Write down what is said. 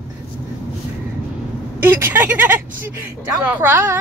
You can't have, don't cry.